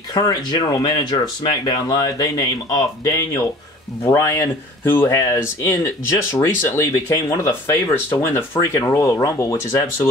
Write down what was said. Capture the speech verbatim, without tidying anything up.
Current general manager of SmackDown Live. They name off Daniel Bryan, who has in just recently became one of the favorites to win the freaking Royal Rumble, which is absolutely